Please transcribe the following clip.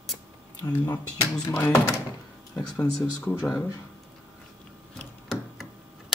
I'll not use my expensive screwdriver.